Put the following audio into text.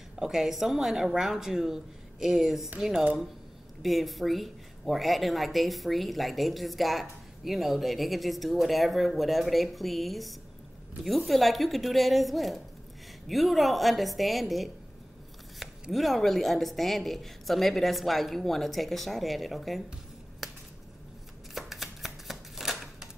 Okay, someone around you is, you know, being free or acting like they free, like they just got, you know, they could just do whatever they please. You feel like you could do that as well. You don't understand it. You don't really understand it. So maybe that's why you want to take a shot at it, okay?